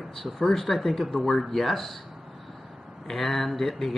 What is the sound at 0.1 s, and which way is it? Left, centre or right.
Speech, centre.